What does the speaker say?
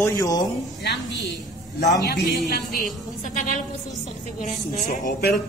Yung Lambi. Lambi. Yan po yung lambi. Kung sa Tagalog po, suso siguro, sir. Suso. Oh, pero